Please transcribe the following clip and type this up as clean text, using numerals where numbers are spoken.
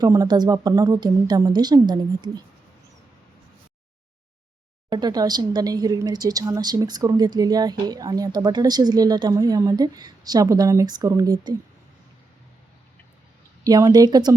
प्रमाणात आज वापरणार होते, म्हणून त्यामध्ये शेंगदाणे घातले. बटाटा, शेंगदाणे, हिरवी मिरची छान अशी मिक्स करून घेतलेली आहे आणि आता बटाटा शिजलेला, त्यामुळे यामध्ये साबुदाणा मिक्स करून घेते. यामध्ये एकच.